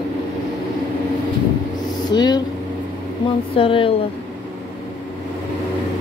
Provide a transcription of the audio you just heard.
Сыр моцарелла.